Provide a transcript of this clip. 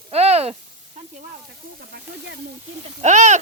เออ ท่านสิว่าแต่กูกับปลาคือแย่หมูกินแต่ เออ